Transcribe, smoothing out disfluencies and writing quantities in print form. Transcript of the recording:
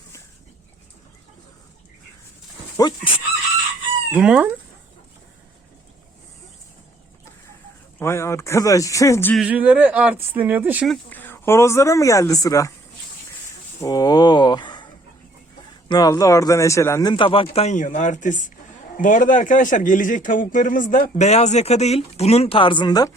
Oy. Duman. Vay arkadaş, civcivlere artistleniyordu. Şimdi horozlara mı geldi sıra? Oo. Ne oldu? Oradan eşelendin, tabaktan yiyorsun artist. Bu arada arkadaşlar, gelecek tavuklarımız da beyaz yaka değil, bunun tarzında.